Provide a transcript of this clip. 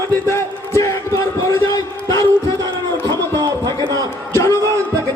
মাটিতে যে একবার পড়ে যায় তার উঠে দাঁড়ানোর ক্ষমতা আর থাকে না। জনগণ তাকে।